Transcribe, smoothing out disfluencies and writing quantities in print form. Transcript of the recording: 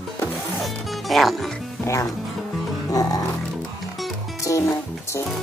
Rồng hả? Rồng, ngựa, chim ơi, chim.